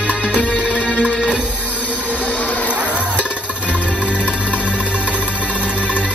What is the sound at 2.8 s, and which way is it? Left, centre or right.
Music, right.